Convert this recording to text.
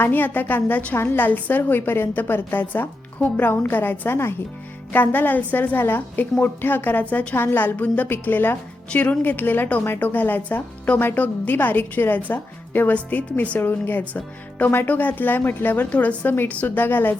आणि आता कांदा छान लालसर होईपर्यंत परतायचा, खूप ब्राऊन करायचा नाही. कांदा लालसर झाला, एक मोठ्या आकाराचा छान लालबुंद पिकलेला चिरून घेतलेला टोमॅटो घालायचा. टोमॅटो अगदी बारीक चिरायचा, व्यवस्थित मिसळून घ्यायचं. टोमॅटो घातलाय म्हटल्यावर थोडंसं मीठसुद्धा घालायचं.